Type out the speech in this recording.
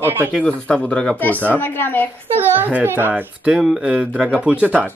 Od takiego zestawu Dragapulta. Też się nagramy, jak chcecie. Tak, w tym Dragapulcie, tak.